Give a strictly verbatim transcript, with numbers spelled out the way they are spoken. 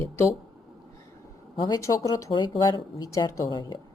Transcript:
તો? હવે છોકરો થોડીક વાર વિચારતો રહ્યો.